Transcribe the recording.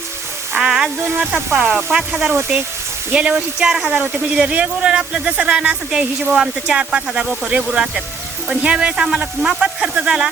आज 2 वर्षात 5,000 होते, गेल्या वर्षी 4,000 होते. म्हणजे रेग्युलर आपलं जसं रान असेल त्या हिशोबावर आमचं 4-5 हजार रोपं रेग्युलर असतात. पण ह्या वेळेस आम्हाला मापात खर्च झाला.